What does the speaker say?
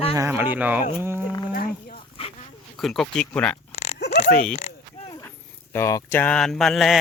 งามอีหลีหลอ อู้ ขึ้นกกจิกพุ้นน่ะ สี ดอกจานบานแล้